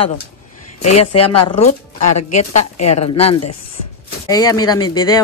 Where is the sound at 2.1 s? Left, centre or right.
Left.